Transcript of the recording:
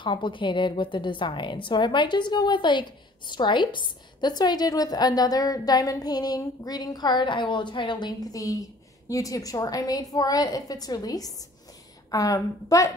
Complicated with the design. So I might just go with like stripes. That's what I did with another diamond painting greeting card. I will try to link the YouTube short I made for it if it's released. But